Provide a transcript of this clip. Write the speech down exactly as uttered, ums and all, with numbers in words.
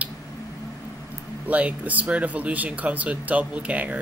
Like, the Spirit of Illusion comes with Doppelganger.